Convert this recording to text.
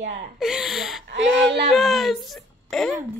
Yeah. I love this. I love.